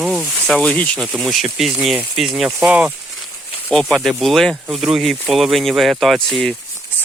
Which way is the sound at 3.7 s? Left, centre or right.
Centre.